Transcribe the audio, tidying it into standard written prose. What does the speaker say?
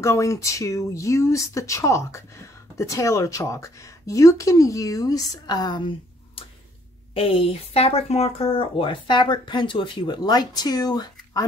Going to use the chalk, the tailor chalk. You can use a fabric marker or a fabric pencil if you would like to.